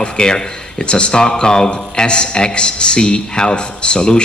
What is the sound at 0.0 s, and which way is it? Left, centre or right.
A man's voice, left.